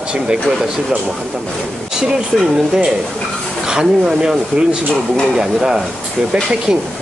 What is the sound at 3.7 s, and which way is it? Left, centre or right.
Speech, centre.